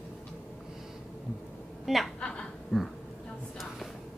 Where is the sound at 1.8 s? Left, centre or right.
Centre.